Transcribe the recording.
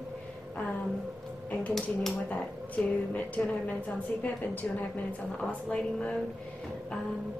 And continue with that 2.5 minutes on CPAP and 2.5 minutes on the oscillating mode.